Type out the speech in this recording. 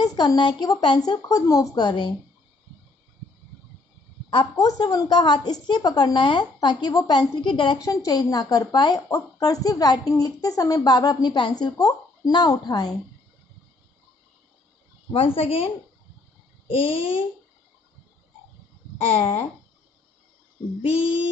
करना है कि वो पेंसिल खुद मूव करें। आपको सिर्फ उनका हाथ इसलिए पकड़ना है ताकि वो पेंसिल की डायरेक्शन चेंज ना कर पाए और कर्सिव राइटिंग लिखते समय बार बार अपनी पेंसिल को ना उठाएं। Once again, A, A, B।